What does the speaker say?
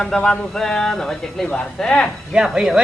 જવાનું છે ને હવે કેટલી વાર છે? લ્યા ભાઈ હવે.